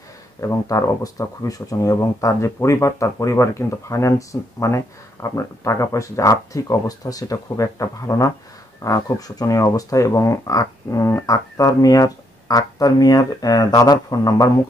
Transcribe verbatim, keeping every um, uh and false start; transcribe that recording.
এবং তার অবস্থা খুবই শোচনীয়। এবং তার যে পরিবার, তার পরিবারের কিন্তু ফাইন্যান্স মানে আপনার টাকা পয়সা যে আর্থিক অবস্থা সেটা খুব একটা ভালো না, খুব শোচনীয় অবস্থায়। এবং আক্তার মিয়ার আক্তার মিয়ার দাদার ফোন নাম্বার।